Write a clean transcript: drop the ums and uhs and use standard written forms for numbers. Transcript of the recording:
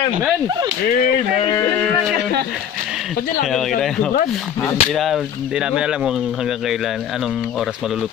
Amen! Amen! Ayan, kita nyo. Hindi namin alam kung hanggang kailan, anong oras maluluto.